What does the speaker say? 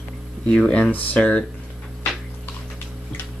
You insert.